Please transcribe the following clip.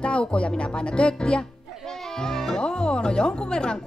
Tauko ja minä painan tööttiä. Joo, no jonkun verran.